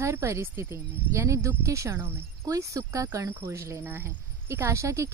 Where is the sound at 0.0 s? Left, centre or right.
Right.